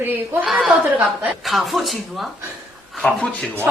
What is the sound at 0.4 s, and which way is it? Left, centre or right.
Speech, centre.